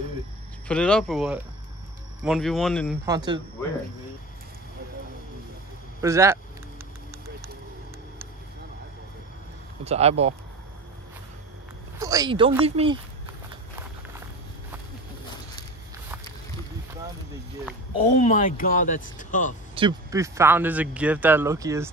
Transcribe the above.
Put it up or what? 1v1 in haunted. Where? What is that? It's an eyeball. Wait, don't leave me. To be found is a gift. Oh my god, that's tough. To be found is a gift that Loki is.